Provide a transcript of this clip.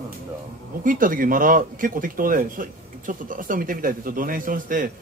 僕行った時まだ結構適当で、ちょっとどうしても見てみたいってちょっとドネーションして。